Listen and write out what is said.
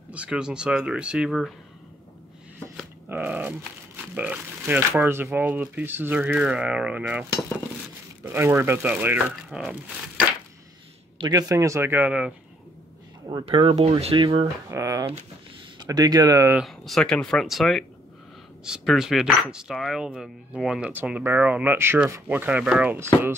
This goes inside the receiver. But yeah, as far as if all the pieces are here, I don't really know. But I worry about that later. The good thing is I got a repairable receiver. I did get a second front sight. This appears to be a different style than the one that's on the barrel. I'm not sure what kind of barrel this is.